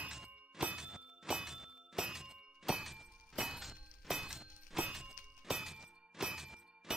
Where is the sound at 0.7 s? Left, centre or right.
Centre.